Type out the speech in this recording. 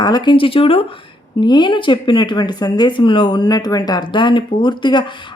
ఆలకించి చూడు. నేను చెప్పినటువంటి సందేశంలో ఉన్నటువంటి అర్థాన్ని పూర్తిగా.